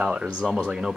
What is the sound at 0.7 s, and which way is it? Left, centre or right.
Speech, centre.